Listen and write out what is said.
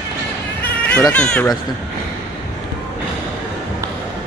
So that's interesting.